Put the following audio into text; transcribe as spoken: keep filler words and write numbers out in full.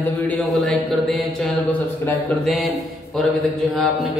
तो वीडियो को लाइक कर दें, चैनल को सब्सक्राइब कर दें और अभी तक जो है आपने।